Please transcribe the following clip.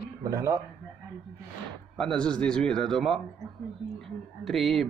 من هنا عندنا زوز des huiles هذوما treillis.